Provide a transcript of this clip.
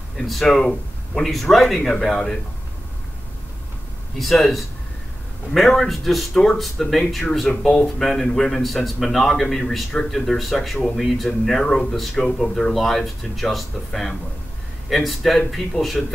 And so when he's writing about it, he says, marriage distorts the natures of both men and women since monogamy restricted their sexual needs and narrowed the scope of their lives to just the family. Instead, people should